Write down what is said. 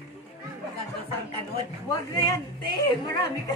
Huwag na yan, te. Marami ka.